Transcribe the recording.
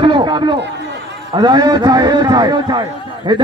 ادايو ڇا اهو ڇا.